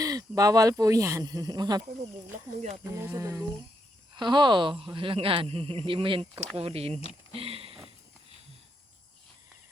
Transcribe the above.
Bawal po yan. Mga Ano bulak mo yata mo sa dulo. Oo, alangan. Hindi mo yan kukunin.